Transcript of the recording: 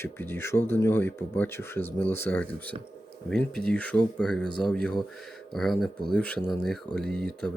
Що підійшов до нього і, побачивши, змилосердився. Він підійшов, перев'язав його рани, поливши на них олією та.